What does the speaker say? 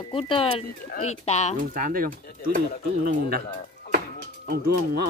Cú tôi uy ta. Dùng sáng đây không? Chú nó ngon đó. Ông chú ông.